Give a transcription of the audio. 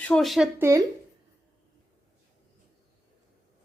সর্ষের তেল।